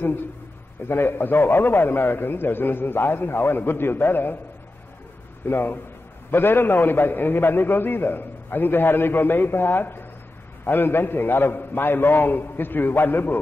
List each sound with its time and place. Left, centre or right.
0.8 s a man's voice: left
5.5 s a man's voice: left